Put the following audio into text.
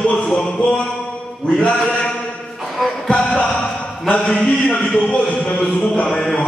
Viongozi wa mkoa, wilaya, kata na vijiji na vitongoji vinavyozunguka maeneo.